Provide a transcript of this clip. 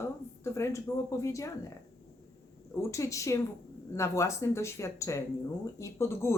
To wręcz było powiedziane. Uczyć się na własnym doświadczeniu i pod górkę.